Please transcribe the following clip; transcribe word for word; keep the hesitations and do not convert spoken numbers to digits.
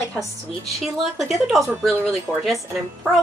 Like how sweet she looked. Like the other dolls were really, really gorgeous, and I'm probably